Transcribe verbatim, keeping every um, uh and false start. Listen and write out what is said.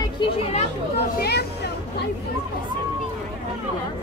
Aqui direto noventa, o pai foi.